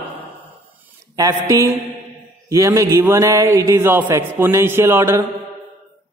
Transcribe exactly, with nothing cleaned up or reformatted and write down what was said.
F T ये हमें given है, it is of exponential order.